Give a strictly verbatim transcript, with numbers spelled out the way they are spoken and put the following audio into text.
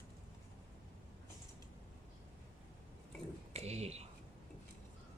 Okay.